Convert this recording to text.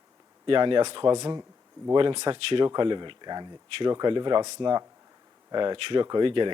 Yani ez dixwazim werim ser çîroka li vir. Yani çîroka li vir aslında çîroka wî gelek.